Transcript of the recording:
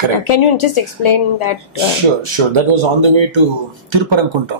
Correct. Can you just explain that? Sure. That was on the way to Tiruparankundram.